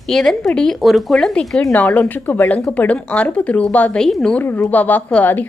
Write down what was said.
இதன்படி ஒரு குழந்தைக்கு நாளொன்றுக்கு வழங்கப்படும் 60 ரூபாவை 100 ரூபாவாக.